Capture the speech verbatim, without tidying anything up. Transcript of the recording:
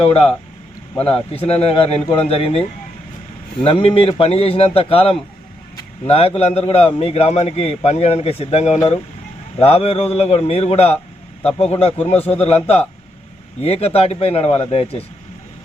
కూడా మన కిషన్ అన్న గారిని ఎన్నుకోవడం జరిగింది. నమ్మి మీరు పని చేసినంత కాలం నాయకులందరూ కూడా మీ గ్రామానికి పనిచేయడానికి సిద్ధంగా ఉన్నారు. రాబోయే రోజుల్లో కూడా మీరు కూడా తప్పకుండా కుర్మ సోదరులంతా ఏకతాటిపై నడవాలి దయచేసి.